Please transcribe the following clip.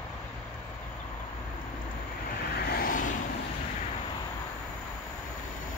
(no speech)